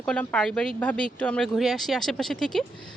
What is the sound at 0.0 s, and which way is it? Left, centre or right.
Speech, centre.